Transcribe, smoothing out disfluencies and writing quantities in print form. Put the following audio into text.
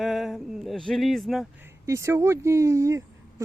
желізна. І сьогодні її.